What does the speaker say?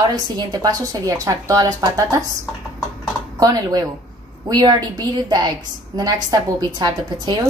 Ahora el siguiente paso sería echar todas las patatas con el huevo. We already beated the eggs. The next step will be to add the potatoes.